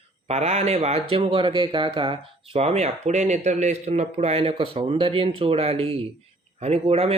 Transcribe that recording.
పర అనే వాద్యం కొరకే కాక స్వామి అప్పుడే నిద్రలేస్తున్నప్పుడు ఆయన యొక్క సౌందర్యం చూడాలి అని కూడా మేము.